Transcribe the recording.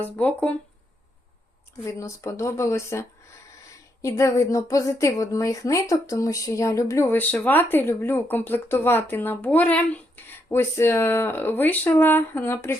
Збоку, видно, сподобалося. І де видно позитив від моїх ниток, тому що я люблю вишивати, люблю комплектувати набори. Ось вишила, наприклад,